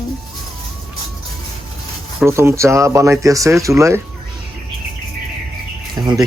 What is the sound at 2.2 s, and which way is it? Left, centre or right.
Speech, centre.